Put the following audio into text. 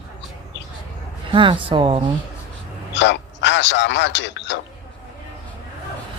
52 ครับ 53 57 ครับ